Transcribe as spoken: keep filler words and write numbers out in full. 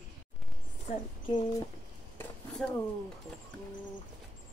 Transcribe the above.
Sarke so.